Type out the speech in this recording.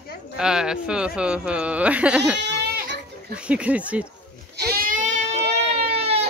А, фу, фу, фу. И кричит.